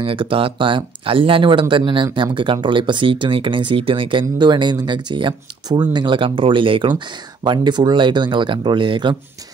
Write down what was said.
നിങ്ങൾക്ക് താത്താം, അല്ലാനും ഇവിടെ തന്നെ നമുക്ക് കൺട്രോൾ. ഇപ്പോൾ സീറ്റ് നീക്കണേ സീറ്റ് നീക്കാം, എന്ത് വേണമെങ്കിലും നിങ്ങൾക്ക് ചെയ്യാം. ഫുൾ നിങ്ങളെ കൺട്രോളിലായിക്കണം, വണ്ടി ഫുള്ളായിട്ട് നിങ്ങളെ കൺട്രോളിലായിക്കണം.